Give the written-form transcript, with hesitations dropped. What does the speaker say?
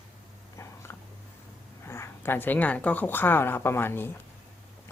การใช้งานก็คร่าวๆนะครับประมาณนี้